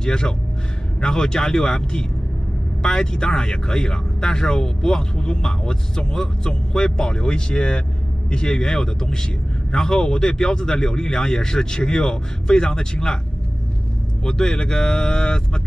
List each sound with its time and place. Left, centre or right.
0.0 s a man's voice: centre
14.2 s speech: centre